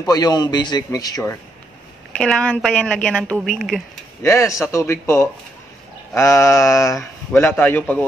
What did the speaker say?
Po yung basic mixture. Kailangan pa yan lagyan ng tubig? Yes, sa tubig po. Wala tayong pag